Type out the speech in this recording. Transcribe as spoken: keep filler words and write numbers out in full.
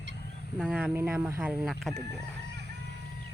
Mga minamahal na kadugo.